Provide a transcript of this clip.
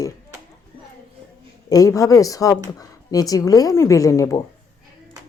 এইভাবে সব লেচিগুলোই আমি বেলে নেব।